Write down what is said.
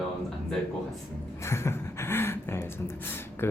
안 될 것 같습니다. 네, 알겠습니다.